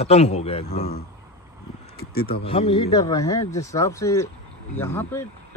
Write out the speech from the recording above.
खत्म हो गया एकदम। हाँ, कितनी तबाही। हम यही डर रहे हैं जिस हिसाब से यहाँ पे।